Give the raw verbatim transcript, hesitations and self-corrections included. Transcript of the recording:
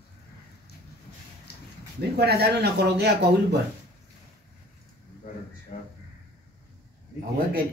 Mimi nilikuwa nadhani unakorogea kwa wheelbarrow. Aweke.